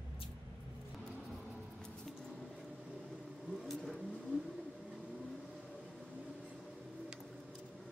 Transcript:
(no speech)